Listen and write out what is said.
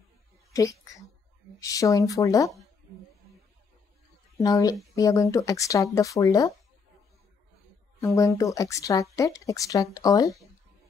Click show in folder. Now we are going to extract the folder. I'm going to extract it, extract all.